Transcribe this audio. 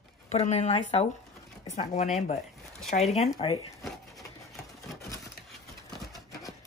Put them in like so. It's not going in, but let's try it again. All right.